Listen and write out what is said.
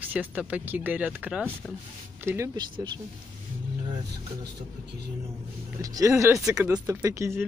Все стопаки горят красным. Ты любишь совершенно? Мне нравится, когда стопаки зеленые. Тебе нравится, когда стопаки зеленые?